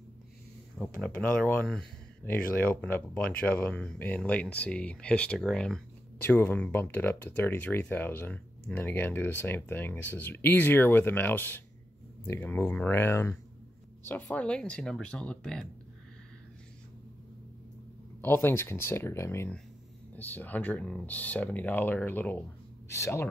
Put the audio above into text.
Open up another one. I usually open up a bunch of them in latency histogram. Two of them bumped it up to 33,000. And then again, do the same thing. This is easier with a mouse. You can move them around. So far, latency numbers don't look bad. All things considered, I mean, it's a $170 little Celeron.